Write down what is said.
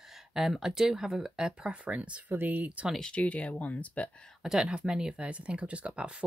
I do have a preference for the Tonic Studio ones, but I don't have many of those. I think I've just got about